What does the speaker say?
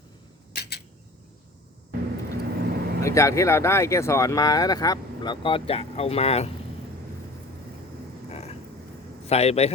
หลังจากที่เราได้เกสรมาแล้วนะครับ เราก็จะเอามา ใส่ไป